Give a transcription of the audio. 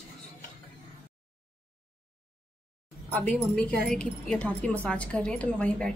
अभी मम्मी क्या है कि यथार्थ की मसाज कर रही है, तो मैं वहीं बैठ।